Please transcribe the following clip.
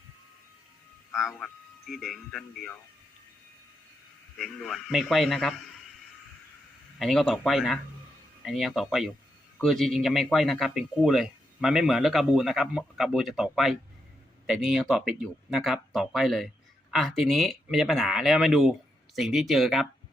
เปล่าครับที่แดงด้านเดียว แดงด่วน ไม่ไขว้นะครับ อันนี้ก็ต่อไขว้นะ อันนี้ยังต่อไขว้อยู่ คือจริงๆจะไม่ไขว้นะครับ เป็นคู่เลย มันไม่เหมือนเลือกกระบูนะครับกระบูจะต่อไขว้ แต่นี่ยังต่อปิดอยู่นะครับ ต่อไขว้เลย อ่ะทีนี้ไม่ใช่ปัญหาแล้วมาดูสิ่งที่เจอครับ